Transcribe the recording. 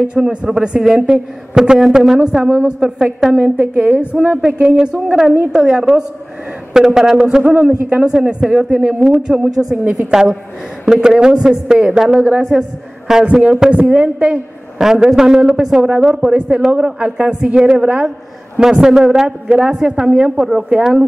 Hecho nuestro presidente, porque de antemano sabemos perfectamente que es una pequeña, es un granito de arroz, pero para nosotros los mexicanos en el exterior tiene mucho, mucho significado. Le queremos dar las gracias al señor presidente Andrés Manuel López Obrador por este logro, al canciller Ebrard, Marcelo Ebrard, gracias también por lo que han luchado.